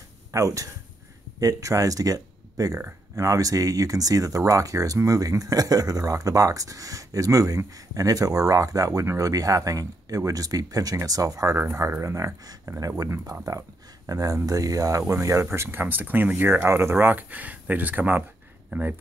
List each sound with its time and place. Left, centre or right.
0.3 s speech: right
11.5 s speech: right
15.8 s speech: right